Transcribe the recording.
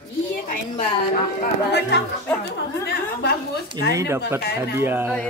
Iya, kain baru. Itu maksudnya bagus. Ini dapat hadiah.